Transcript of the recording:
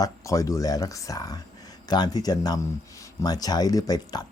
กคอยดูแลรักษา การที่จะนำมาใช้หรือไปตัด